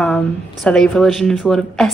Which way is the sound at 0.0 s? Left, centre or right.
Centre.